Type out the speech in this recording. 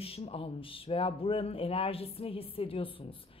Almış veya buranın enerjisini hissediyorsunuz.